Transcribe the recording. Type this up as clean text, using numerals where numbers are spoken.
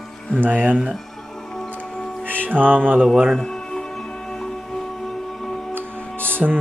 नयन श्यामल वर्ण।